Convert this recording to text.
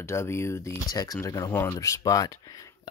W. The Texans are going to hold on their spot.